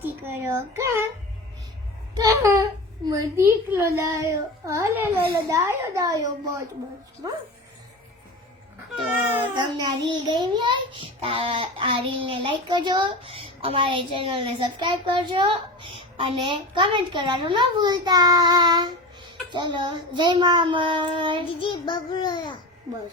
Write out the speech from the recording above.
કરો કા કા મારો દીકરો ડાયો, હાલે લે ડાયો ડાયો, બસ બસ. હા, તો તમને આ રીલ ગમી હોય તો આ રીલને લાઈક કરજો, અમારી ચેનલને સબસ્ક્રાઈબ કરજો અને કમેન્ટ કરવાનું ન ભૂલતા. ચલો, જય મામા. દીદી બબલો. બસ.